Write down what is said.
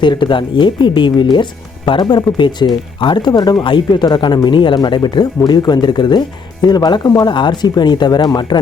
திருட்டுதான். AB D Villiers பரபரப்பு பேச்சு. அடுத்த வருடம் ஐபிஎல் தொடருக்கான மினி ஏலம் நடைபெற்று முடிவுக்கு வந்திருக்கிறது. இதில் வழக்கம் போல ஆர்சிபி அணியை தவிர மற்ற